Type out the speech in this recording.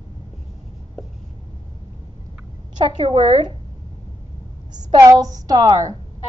Check your word. Spell star.